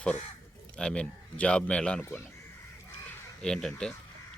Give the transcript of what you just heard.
Offer, I mean job mela అనుకోండి. ఏంటంటే